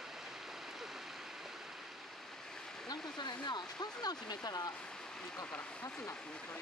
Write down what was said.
なんかそれな、ファスナー閉めたらいいかから、ファスナー閉めと。